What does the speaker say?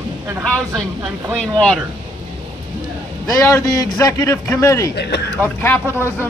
and housing and clean water. They are the executive committee of capitalism.